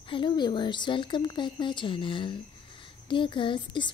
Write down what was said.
Hello viewers, welcome back my channel. Dear girls, इस